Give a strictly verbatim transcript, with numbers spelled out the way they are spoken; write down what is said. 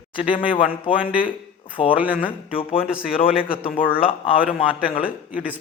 H D M I one point ഫോറിൽ നിന്ന് to point സീറോയിലേക്ക് എത്തുമ്പോഴുള്ള ആ ഒരു മാറ്റങ്ങൾ ഈ ഡിസ്പ്ലേ.